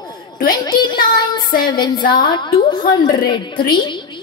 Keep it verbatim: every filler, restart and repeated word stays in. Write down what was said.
Twenty-nine sevens are two hundred three.